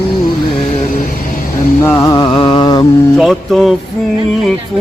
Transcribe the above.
ফুলের নাম। যত ফুল।